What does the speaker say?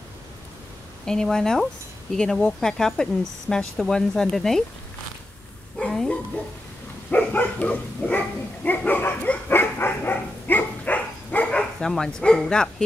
Anyone else? You're going to walk back up it and smash the ones underneath? Okay. Someone's crawled up.